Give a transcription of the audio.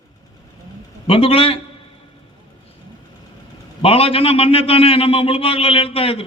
ಬಂಧುಗಳೇ, ಬಹಳ ಜನ ಮೊನ್ನೆ ತಾನೇ ನಮ್ಮ ಮುಳಬಾಗ್ಲಲ್ಲಿ ಹೇಳ್ತಾ ಇದ್ರು.